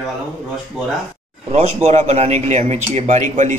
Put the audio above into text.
वाला हूँ रोस्ट बोरा। रोस्ट बोरा बनाने के लिए हमें चाहिए बारीक वाली।